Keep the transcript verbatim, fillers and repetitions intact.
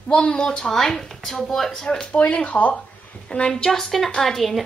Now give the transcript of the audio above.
One more time till bo- so it's boiling hot, and I'm just gonna add in